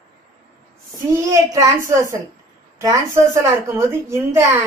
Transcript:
CA டிரான்ஸ்வர்சலா இருக்கும்போது இந்த